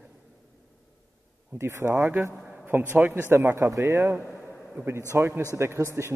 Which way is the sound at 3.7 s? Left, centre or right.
Right.